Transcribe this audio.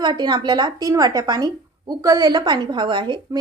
वाटीनं आपल्याला 3 वाट्या पाणी उकळलेलं पाणी हवं आहे.